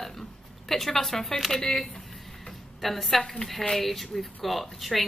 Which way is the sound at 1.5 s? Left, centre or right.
Left.